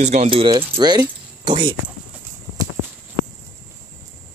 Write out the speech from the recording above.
Was gonna do that. Ready? Go get it.